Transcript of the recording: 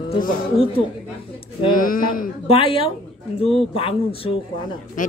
Tu ba, utu. Bayaw endu bangun su kuana.